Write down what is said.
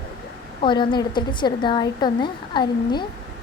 ഓരോന്നെടുത്തിട്ട് ചെറുതായിട്ടൊന്ന് അരിഞ്ഞ്.